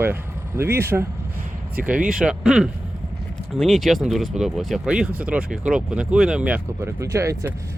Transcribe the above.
Новіша, цікавіша. Мені, чесно, дуже сподобалось. Я проїхався трошки, коробку не клине, м'яко переключається.